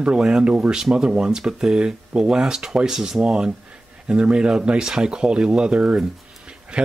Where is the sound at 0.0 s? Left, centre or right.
Right.